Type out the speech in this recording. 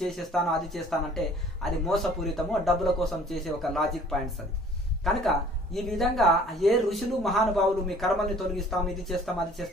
చేసేస్తాను అది చేస్తానంటే అది మోసపూరితము, డబ్బుల కోసం చేసే ఒక లాజిక్ పాయింట్స్ అది. కనుక ఈ విధంగా ఏ ఋషులు మహానుభావులు మీ కర్మల్ని తొలగిస్తాం, ఇది చేస్తాం అది చేస్తాం.